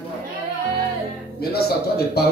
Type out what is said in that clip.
Maintenant, c'est à toi de parler.